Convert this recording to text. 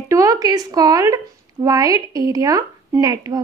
Network is called wide area network.